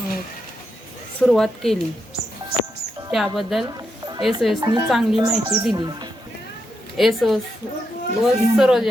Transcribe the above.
सुरुवात केली. त्याबद्दल SOSनी चांगली माहिती दिली. SOS व सरोज.